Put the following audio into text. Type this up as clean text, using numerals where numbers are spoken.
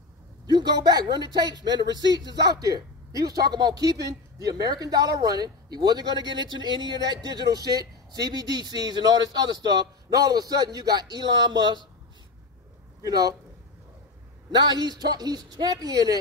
You can go back, run the tapes, man. The receipts is out there. He was talking about keeping the American dollar running. He wasn't going to get into any of that digital shit, CBDCs and all this other stuff. And all of a sudden, you got Elon Musk, you know. Now he's championing.